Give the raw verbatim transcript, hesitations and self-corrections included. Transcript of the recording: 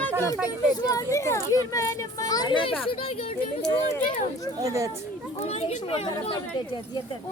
Tarafa gideceğiz yeter. Girmeyelim. Anne şurada gördüğümüz vardı ya. Evet. O tarafa gideceğiz yeter.